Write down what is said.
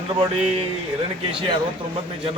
Body Hiranyakeshi 69ನೇ.